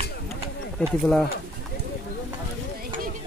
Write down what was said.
यति बेला।